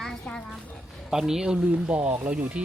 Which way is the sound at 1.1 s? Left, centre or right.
Centre.